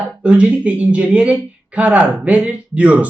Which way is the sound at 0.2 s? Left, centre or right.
Centre.